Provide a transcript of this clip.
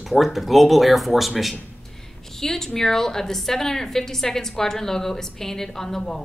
Support the global Air Force mission. A huge mural of the 752nd Squadron logo is painted on the wall.